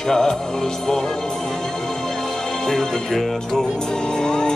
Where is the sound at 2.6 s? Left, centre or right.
Centre.